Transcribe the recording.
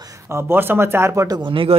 वर्षमा 4 पटक हुने गरी।